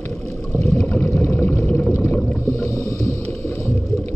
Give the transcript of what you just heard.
(no speech)